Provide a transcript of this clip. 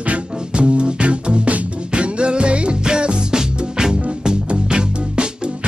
In the latest.